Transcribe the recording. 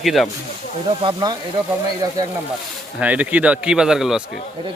কি দাম? এটাও পাবনা, এটাও পাবনা, এটা হচ্ছে 1 নাম্বার। হ্যাঁ, এটা কি বাজার গেল আজকে? এটা।